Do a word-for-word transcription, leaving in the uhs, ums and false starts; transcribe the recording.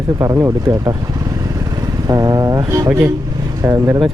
പറഞ്ഞു കൊടുത്തു കേട്ടോ. ഓക്കെ, എന്തായാലും.